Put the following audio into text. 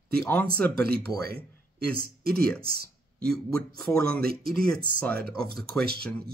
The answer, Billyboy, is idiots. You would fall on the idiot side of the question.